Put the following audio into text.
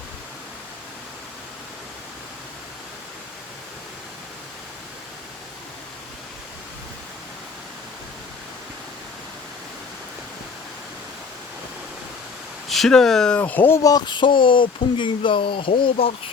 실내 호박소 풍경입니다. 호박소.